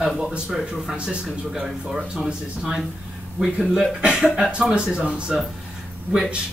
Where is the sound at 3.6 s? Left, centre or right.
Centre.